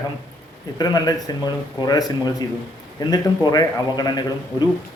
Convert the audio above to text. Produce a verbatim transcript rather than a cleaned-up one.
ഇത്രയും നല്ല സിനിമകൾ കുറേ സിനിമകൾ ചെയ്തു. എന്നിട്ടും കുറേ അവഗണനകളും ഒരു.